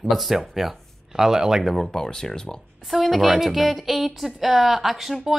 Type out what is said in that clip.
But still, yeah, I like the world powers here as well. So in the game you get 8 action points.